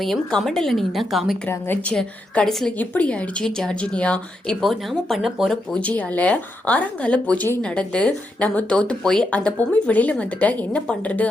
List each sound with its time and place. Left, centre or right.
0.0 s speech: centre
1.5 s a woman's voice: left
1.8 s a woman's voice: centre
2.7 s a woman's voice: centre
4.6 s speech: centre
5.7 s a woman's voice: centre